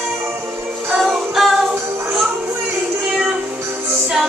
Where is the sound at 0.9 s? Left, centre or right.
Centre.